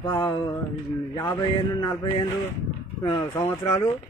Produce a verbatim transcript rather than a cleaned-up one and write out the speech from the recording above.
యాభై ఏళ్ళు నలభై ఏళ్ళు సంవత్సరాలు.